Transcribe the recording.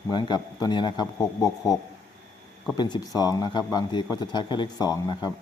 เหมือนกับตัวนี้นะครับ6บวก6ก็เป็น 12 นะครับ บางทีก็จะใช้แค่เลข2นะครับ